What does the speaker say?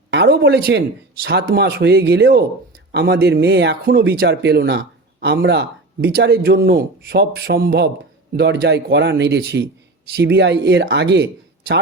আরও বলেছেন, 7 মাস হয়ে গেলেও আমাদের মেয়ে এখনও বিচার পেল না। আমরা বিচারের জন্য সব সম্ভব দরজায় কড়া নেড়েছি। সিবিআই এর আগে 4